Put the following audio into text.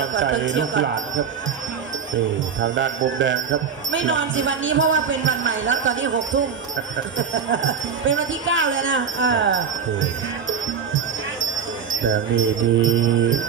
ใจลูกหลานครับ นี่ทางด้านมุมแดงครับ ไม่นอนสิวันนี้เพราะว่าเป็นวันใหม่แล้วตอนนี้6 ทุ่ม เป็นวันที่9แล้วนะเออ นี่ แดงนี่มี